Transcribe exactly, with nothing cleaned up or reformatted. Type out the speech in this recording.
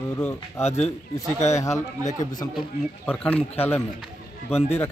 और आज इसी का यहाँ लेके बिशनपुर प्रखंड मुख्यालय में बंदी रख।